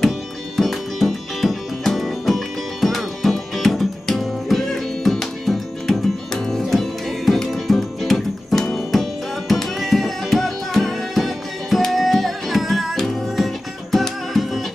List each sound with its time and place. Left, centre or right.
0.6 s music: centre